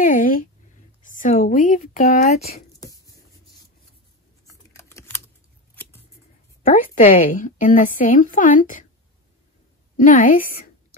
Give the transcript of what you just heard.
Okay, so we've got birthday in the same font. Nice.